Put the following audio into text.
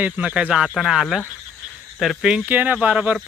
इथनं काय जाता नाही आलं. तर पिंकी आहे ना बरोबर.